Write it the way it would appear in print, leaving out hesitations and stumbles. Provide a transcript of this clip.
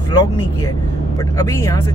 Vlog नहीं किया है। बट अभी यहाँ से।